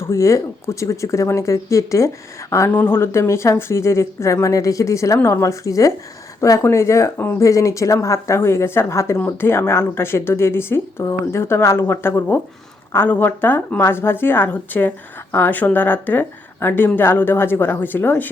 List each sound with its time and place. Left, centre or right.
0.0 s speech: left
2.7 s a woman's voice: left